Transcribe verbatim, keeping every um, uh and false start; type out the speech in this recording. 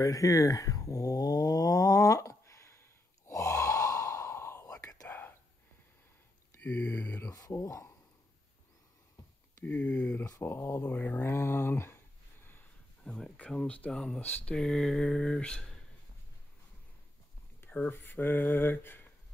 Right here. Wow, look at that. Beautiful. Beautiful all the way around. And it comes down the stairs. Perfect.